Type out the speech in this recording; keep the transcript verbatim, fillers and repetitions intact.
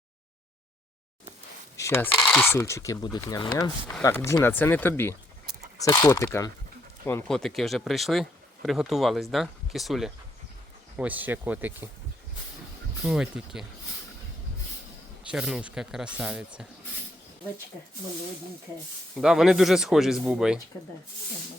Щас кисульчики будуть ням-ням. Так, Діна, це не тобі. Це котикам. Вон котики вже прийшли, приготувались, да? Кисулі? Ось ще котики. Котики. Чернушка красавиця. Девочка молоденькая. Да, вони дуже схожі з Бубою. Девочка, да.